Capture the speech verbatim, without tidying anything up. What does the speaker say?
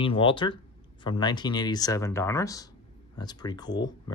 Gene Walter from nineteen eighty-seven Donruss. That's pretty cool.